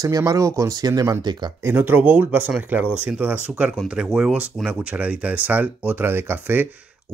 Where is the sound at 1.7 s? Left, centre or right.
Right.